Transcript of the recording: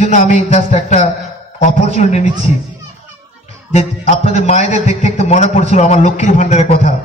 জন্য আমি জাস্ট একটা অপরচুনিটি নিচ্ছি যে আপনাদের মায়েদের দেখতে দেখতে মনে পড়ছিল আমার লক্ষ্মীর ভান্ডারের কথা।